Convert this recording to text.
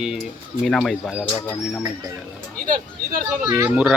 मीना म्हैस बाजार दाखवा, मीना म्हैस बाजार दाखवा. हे मुर्रा.